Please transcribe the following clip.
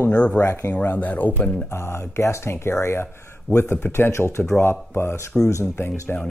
Nerve-wracking around that open gas tank area with the potential to drop screws and things down.